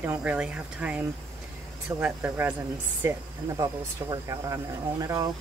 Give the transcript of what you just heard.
Don't really have time to let the resin sit and the bubbles to work out on their own at all.